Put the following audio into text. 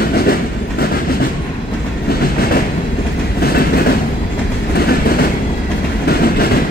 (no speech)